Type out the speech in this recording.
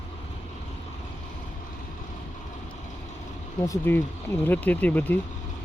ત્યાં સુધી રેતી હતી બધી.